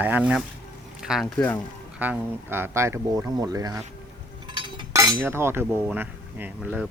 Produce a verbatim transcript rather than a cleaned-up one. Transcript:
ายอันครับ ข้างเครื่องข้างใต้เทอร์โบทั้งหมดเลยนะครับ อันนี้ก็ท่อเทอร์โบนะนี่มันเริ่ม